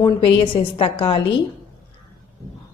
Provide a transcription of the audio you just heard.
3 பெரிய சைஸ் தக்காளி.